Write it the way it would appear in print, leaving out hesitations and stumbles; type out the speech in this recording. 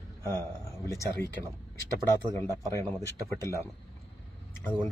വിളിച്ചറിയിക്കണം. ഇഷ്ടപ്പെടാത്തത് കണ്ടാൽ പറയണം അത് ഇഷ്ടപ്പെട്ടില്ല എന്ന്. അതുകൊണ്ട്.